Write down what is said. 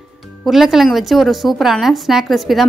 உருளைக்கிழங்கு வச்சு ஒரு சூப்பரான ஸ்நாக் ரெசிபி தான்.